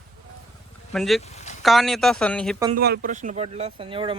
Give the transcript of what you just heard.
म्हणजे का नेत असन हे पण तुम्हाला प्रश्न पडला असन एवढा.